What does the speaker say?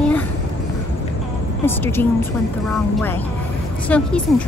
Yeah, Mr. James went the wrong way. So he's in